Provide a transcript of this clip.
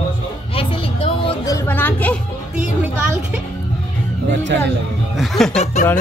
ऐसे लिख दो वो दिल बना के, तीर निकाल के। अच्छा नहीं लगेगा। पुराने।